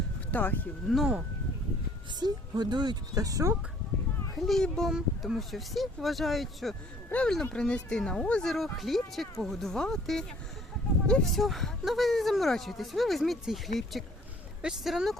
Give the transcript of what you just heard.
Птахів. Но всі годують пташок хлібом, тому що всі вважають, що правильно принести на озеро хлібчик, погодувати. І все. Ну ви не заморачуйтесь, ви візьміть цей хлібчик. Ви ж все одно.